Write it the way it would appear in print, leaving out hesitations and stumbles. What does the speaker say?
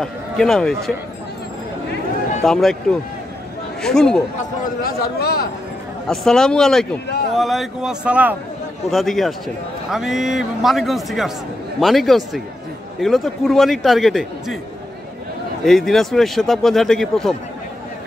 কেনা হয়েছে, তা আমরা একটু শুনবো। আসসালামু আলাইকুম। ওয়ালাইকুম আসসালাম। কোথা থেকে আসছেন? আমি মানিকগঞ্জ থেকে আসছি। মানিকগঞ্জ থেকে। এগুলো তো কুরবানির টার্গেটে? জি। এই দিনাজপুরের সেতাবগঞ্জ হাটে কি প্রথম?